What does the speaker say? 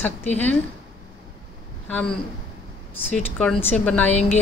सकते हैं। हम स्वीट कॉर्न से बनाएंगे।